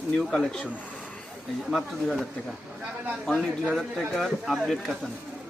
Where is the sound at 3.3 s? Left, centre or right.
Centre.